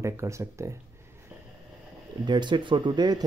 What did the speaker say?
कर सकते हैं। That's it for today.